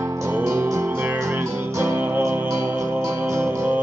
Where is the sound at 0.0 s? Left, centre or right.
Right.